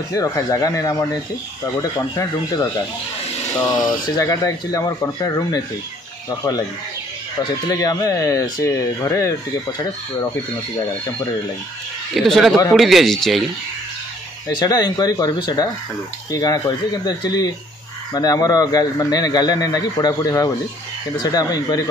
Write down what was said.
ରଖା ଜାଗା ନେଇ ଆମର ନେଇଥି, ତ ଗୋଟେ କନଫରେନ୍ସ ରୁମ୍ଟେ ଦରକାର। ତ ସେ ଜାଗାଟା ଆକ୍ଚୁଆଲି ଆମର କନଫରେନ୍ସ ରୁମ୍ ନେଇଥାଇ ରଖବାର୍ ଲାଗି, ତ ସେଥିଲାଗି ଆମେ ସେ ଘରେ ଟିକେ ପଛଆଡ଼େ ରଖିଥିଲୁ ସେ ଜାଗାରେ ଟେମ୍ପୋରାରୀ ଲାଗି। କିନ୍ତୁ ସେଟା ତ ପୋଡ଼ି ଦିଆଯାଇଛି ଆଜ୍ଞା। ନାଇଁ, ସେଟା ଇନକ୍ୱାରି କରିବି, ସେଟା କିଏ କାଣା କରିଛି। କିନ୍ତୁ ଆକ୍ଚୁଆଲି ମାନେ ଆମର ମାନେ ଗାଇଡ଼ଲାଇନ୍ ନାଇଁ ନା କି ପୋଡ଼ାପୋଡ଼ି ହେବା ବୋଲି, କିନ୍ତୁ ସେଟା ଆମେ ଇନକ୍ୱାରି।